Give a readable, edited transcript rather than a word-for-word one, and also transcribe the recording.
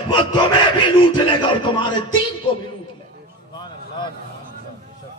वो तुम्हें भी लूट लेगा और तुम्हारे दीन को भी लूट लेगा।